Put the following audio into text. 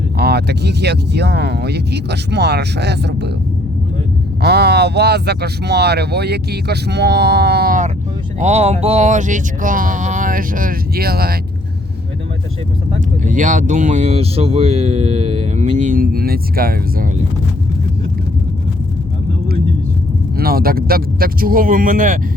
А, таких як я. О, який кошмар, а що я зробив? А, вас закошмарив, о, який кошмар. Порушення О, комендантської години. божечка, що ж делать? Ви думаєте, що я просто так придумав? Я думаю, що ви мені не цікаві взагалі. Аналогічно. Ну, так чого ви мене